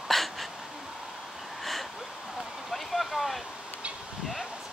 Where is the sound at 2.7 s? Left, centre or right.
Centre.